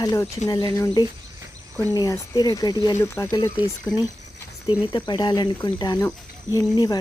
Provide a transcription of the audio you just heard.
ఆలోచనల నుండి కొన్ని అస్థిర గడియలు పగలు తీసుకుని స్థిమితపడాలనుకుంటాను. ఎన్ని.